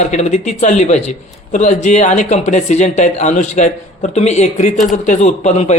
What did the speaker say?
मार्केटमध्ये ती चालली पाहिजे. तर जे अनेक कंपन्या सिजेंट आहेत, अनुष्का आहेत, तर तुम्ही एकरीचं जर त्याचं उत्पादन पाहिलं.